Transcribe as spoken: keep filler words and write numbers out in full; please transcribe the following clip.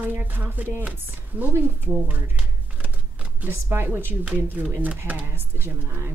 Your confidence, moving forward, despite what you've been through in the past, Gemini.